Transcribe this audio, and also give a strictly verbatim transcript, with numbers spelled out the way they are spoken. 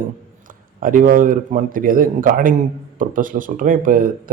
அறிவாக இருக்குமான்னு தெரியாது. கார்டனிங் பர்பஸில் சொல்கிறேன். இப்போ.